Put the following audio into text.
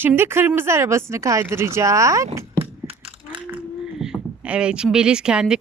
Şimdi kırmızı arabasını kaydıracak. Evet, şimdi Beliz kendi